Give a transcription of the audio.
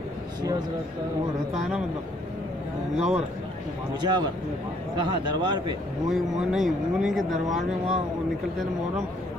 वो रहता है ना, मतलब मुजावर। मुजावर कहाँ, दरबार पे? वो नहीं के दरबार में वहाँ वो निकलते हैं ना मुहर्रम।